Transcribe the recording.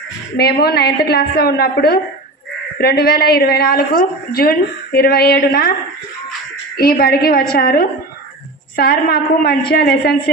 మేము నైన్త్ క్లాస్లో ఉన్నప్పుడు 2024 జూన్ 27న ఈ బడికి వచ్చారు. సార్ మాకు మంచిగా లెసన్స్.